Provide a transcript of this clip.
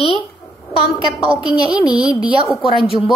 Tomcat Talkingnya ini dia ukuran jumbo.